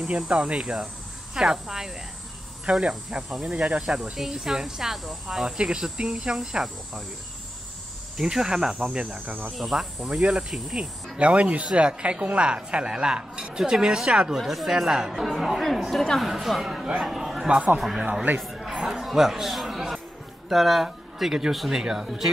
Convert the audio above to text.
今天到那个夏朵花园，它有两家，旁边那家叫夏朵新之丁香夏朵花园。啊，这个是丁香夏朵花园。停车还蛮方便的，刚刚走吧，我们约了婷婷。两位女士开工啦，菜来啦，就这边夏朵的 salad。嗯，这个酱很不错。把它放旁边了，我累死了，我要吃。当然，这个就是那个五 J。